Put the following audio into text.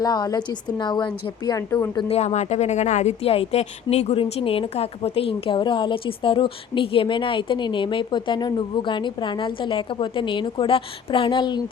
ఆలోచిస్తున్నావు అని చెప్పి అంటూ ఉంటుంది. ఆ మాట వినగానే ఆదిత్య అయితే నీ గురించి నేను కాకపోతే ఇంకెవరు ఆలోచిస్తారు? నీకేమైనా అయితే నేను ఏమైపోతానో, నువ్వు కానీ ప్రాణాలతో లేకపోతే నేను కూడా ప్రాణాలు.